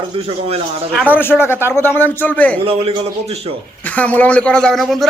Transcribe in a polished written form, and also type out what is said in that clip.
200 কমাইলাম, 1800। 1800 টাকা। তারপর আমাদের চলবে। মোলামুলি করলে 2500। মোলামুলি করা যাবে না বন্ধুরা।